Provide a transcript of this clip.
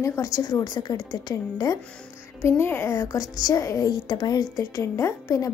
പിന്നെ കുറച്ച് ഫ്രൂട്ട്സൊക്കെ എടുത്തിട്ടുണ്ട്. പിന്നെ കുറച്ച് ഈത്തപ്പഴം എടുത്തിട്ടുണ്ട്. പിന്നെ.